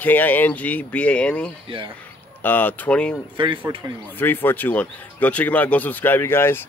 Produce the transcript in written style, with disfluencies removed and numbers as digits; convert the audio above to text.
Kingbane? Yeah. 20 3421. 3421. Go check him out. Go subscribe, you guys.